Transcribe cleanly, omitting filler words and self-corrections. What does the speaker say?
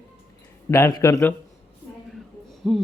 Dance કરતો.